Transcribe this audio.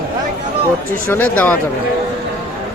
25 হলে দেওয়া যাবে।